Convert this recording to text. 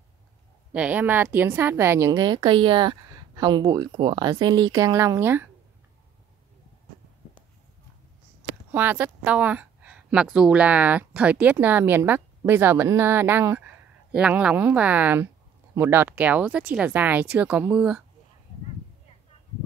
Để em tiến sát về những cái cây hồng bụi của Jelly Keng Long nhé. Hoa rất to. Mặc dù là thời tiết miền Bắc bây giờ vẫn đang nắng nóng và một đợt kéo rất chi là dài chưa có mưa.